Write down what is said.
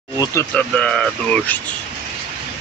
Вот это да, дождь.